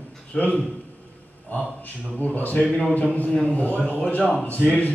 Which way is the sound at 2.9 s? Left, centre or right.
Left.